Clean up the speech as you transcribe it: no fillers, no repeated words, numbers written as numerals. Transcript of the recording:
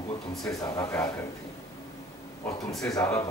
वो तुमसे ज्यादा प्यार करती है और तुमसे ज्यादा।